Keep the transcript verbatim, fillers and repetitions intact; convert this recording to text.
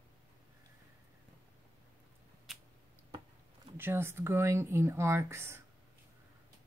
Just going in arcs.